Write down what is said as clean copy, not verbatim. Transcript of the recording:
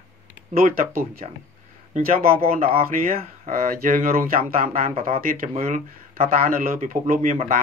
ដូចទឹកពុះអញ្ចឹង។ អញ្ចឹងបងប្អូនទាំងអស់គ្នា យើងរងចាំតាមដានបន្តទៀត ចាំមើលថាតើនៅលើពិភពលោកមានបណ្ដា